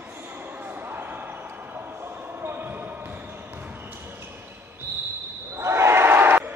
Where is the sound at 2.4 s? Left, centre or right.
Right.